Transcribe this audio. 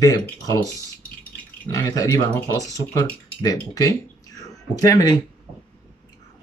داب خلاص، يعني تقريبا اهو خلاص السكر داب. Okay، وبتعمل إيه؟